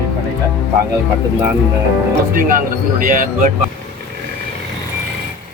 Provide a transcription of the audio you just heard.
தாங்கள் மட்டும்தான் முஸ்லீம் காங்கிரசினுடைய வேட்பாளர்.